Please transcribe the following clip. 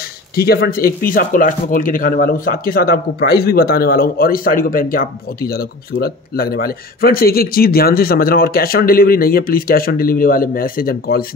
ठीक है फ्रेंड्स, एक पीस आपको लास्ट में खोल के दिखाने वाला हूँ, साथ के साथ आपको प्राइस भी बताने वाला हूँ और इस साड़ी को पहन के आप बहुत ही ज़्यादा खूबसूरत लगने वाले। फ्रेंड्स एक एक चीज़ ध्यान से समझना और cash on delivery नहीं है, please cash on delivery वाले message and calls.